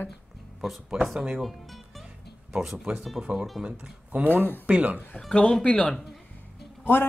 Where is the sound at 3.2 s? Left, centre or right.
Right.